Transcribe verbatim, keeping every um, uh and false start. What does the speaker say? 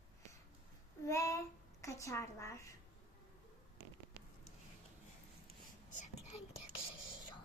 Ve kaçarlar. Saklanacak.